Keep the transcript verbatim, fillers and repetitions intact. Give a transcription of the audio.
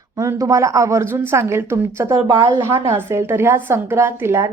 म्हणून तुम्हाला आवर्जून सांगेल, तुमचं तर बाळ लहान असेल तर ह्या संक्रांतीला.